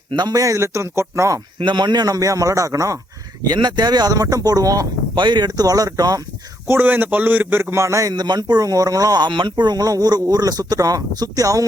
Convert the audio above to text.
நம்ம ஏன் இதில் எடுத்து வந்து கொட்டணும், இந்த மண்ணையும் நம்ம ஏன் மலடாக்கணும், என்ன தேவையோ அதை மட்டும் போடுவோம், பயிர் எடுத்து வளரட்டும். கூடவே இந்த பல்லுயிர் பெருக்கமான இந்த மண்புழுங்க உரங்களும் மண்புழுங்களும் ஊரில் சுற்றட்டும், சுற்றி அவங்க.